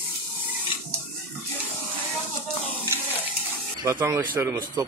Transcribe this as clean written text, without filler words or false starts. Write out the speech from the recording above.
Vatandaşlarımız.